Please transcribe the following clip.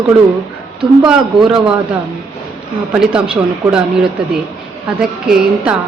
ಗಳು ತುಂಬ ಘೋರವಾದ ಫಲಿತಾಂಶವನ್ನು ಕೂಡ ನೀಡುತ್ತದೆ. ಅದಕ್ಕೆ ಇಂಥ.